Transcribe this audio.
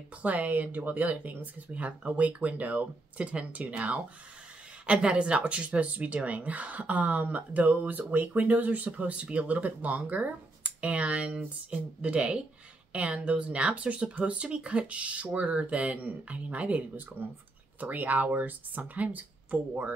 Play and do all the other things because we have a wake window to tend to now. And that is not what you're supposed to be doing. Those wake windows are supposed to be a little bit longer and in the day. And those naps are supposed to be cut shorter than, I mean, my baby was going for like 3 hours, sometimes 4.